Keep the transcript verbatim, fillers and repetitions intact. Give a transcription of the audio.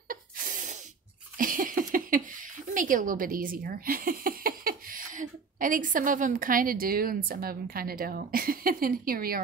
Make it a little bit easier. I think some of them kind of do and some of them kind of don't. And then here we are.